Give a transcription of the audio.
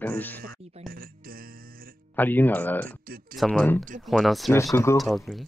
How do you know that? Someone who knows Russian told me.